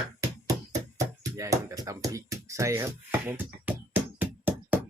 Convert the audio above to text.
ยายมันก็ตำพริกใส่ครับผม